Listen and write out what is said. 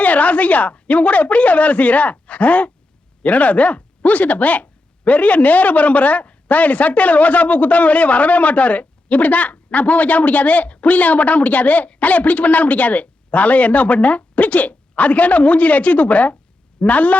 ஐயா ராசையா, இவன் கூட எப்படியா வேலை செய்யற? ஆ? என்னடா அது? பூசு தப்பு. பெரிய நேரு பரம்பரை. தாயலி சட்டையில ரோசா பூ குத்தாம வெளியே வரவே மாட்டாரு. இப்படிதான் நான் பூ வச்சாலும் பிடிக்காது, புளி நாங்க போட்டாலும் பிடிக்காது, தலையை பிளிச்சு பண்ணாலும் பிடிக்காது. தலை என்ன பண்ண? பிடிச்சு. அதுக்கேண்டா மூஞ்சில எச்சி துப்புற? நல்லா.